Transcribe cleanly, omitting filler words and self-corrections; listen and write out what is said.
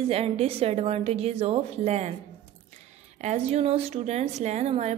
And disadvantages of LAN. As you know students, LAN हमारे